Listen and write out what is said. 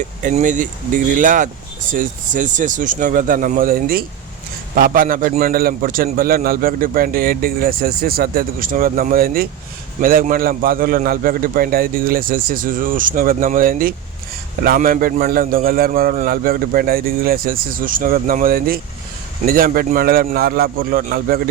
8 డిగ్రీల సెల్సియస్ ఉష్ణోగ్రత నమోదైంది. పాపన్నపేట మండలం పొడిచన్పల్లిలో 41.7 డిగ్రీల సెల్సియస్ అత్యధిక ఉష్ణోగ్రత నమోదైంది. మెదక్ మండలం పాతూరులో 41.5 డిగ్రీల సెల్సియస్ ఉష్ణోగ్రత నమోదైంది. రామాయంపేట మండలం దొంగలధర్మారంలో 41.5 డిగ్రీల సెల్సియస్ ఉష్ణోగ్రత నమోదైంది. నిజాంపేట మండలం నార్లాపూర్లో 41.